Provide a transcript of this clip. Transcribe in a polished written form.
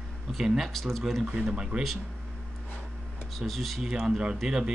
Okay, next let's go ahead and create the migration. So as you see here under our database,